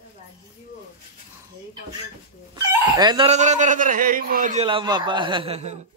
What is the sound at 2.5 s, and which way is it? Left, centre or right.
A child's voice, centre.